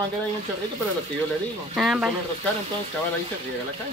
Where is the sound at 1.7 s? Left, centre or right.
Centre.